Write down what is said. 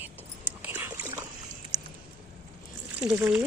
ఓకేనా? ఇదిగోండి.